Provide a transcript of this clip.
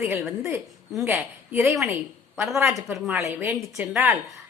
வந்து இங்க இறைவனை வரதராஜ பெருமாளை வேண்டி சென்றால்.